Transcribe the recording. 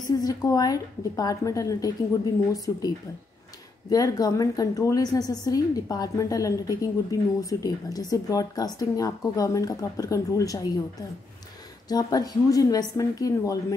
Is required, departmental undertaking would be more suitable. Where government control is necessary, departmental undertaking would be more suitable. जैसे broadcasting में आपको government का proper control चाहिए होता है, जहाँ पर ह्यूज इन्वेस्टमेंट की इन्वॉल्वमेंट।